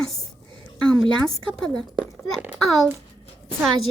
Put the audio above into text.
Ambulans kapalı. Ve al. Taciz.